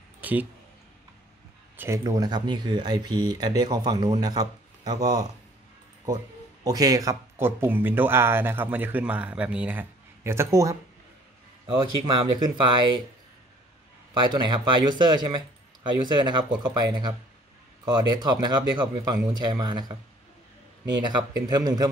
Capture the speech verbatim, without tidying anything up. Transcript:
คลิก เช็คดูนะครับ นี่คือ IP address ของฝั่งนู้นนะครับ แล้วก็กดโอเคครับ กดปุ่ม Windows R นะครับ มันจะขึ้นมาแบบนี้นะฮะ เดี๋ยวสักครู่ครับ แล้วก็คลิกมา มันจะขึ้นไฟล์ ไฟล์ตัวไหนครับ ไฟล์ user ใช่ไหมไฟล์ user นะครับ กดเข้าไปนะครับ ก็ desktop นะครับ desktop เป็นฝั่งนู้นแชร์มานะครับ นี่นะครับ เป็นเทอมหนึ่งเทอม